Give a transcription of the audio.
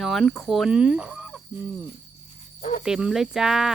นอนขน เต็มเลยจ้า